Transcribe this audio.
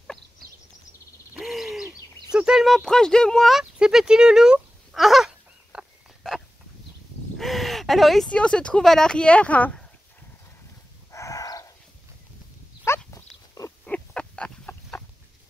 Ils sont tellement proches de moi, ces petits loulous. Hein? Alors ici, on se trouve à l'arrière. Hop.